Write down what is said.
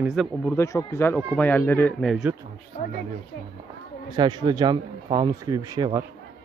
Burada çok güzel okuma yerleri mevcut. Mesela şurada cam fanus gibi bir şey var.